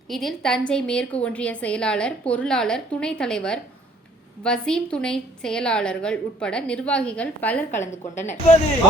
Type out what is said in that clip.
இதில் தஞ்சை மேற்கு ஒன்றிய செயலாளர், பொருளாளர், துணைத் தலைவர் வசீம், துணை செயலாளர்கள் உட்பட நிர்வாகிகள் பலர் கலந்து கொண்டனர்.